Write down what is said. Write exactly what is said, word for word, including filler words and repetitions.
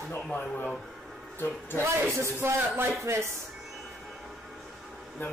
Not my world. Don't Why is this planet like this? No.